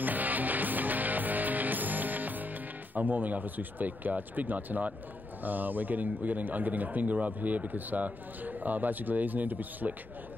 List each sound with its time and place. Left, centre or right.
0.0 s music: right
5.4 s a man's voice: right